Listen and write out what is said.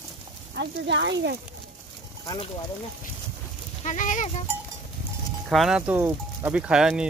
आज तो जा ही रहे। खाना तो आ रहा है। खाना है ना सब? खाना तो अभी खाया नहीं।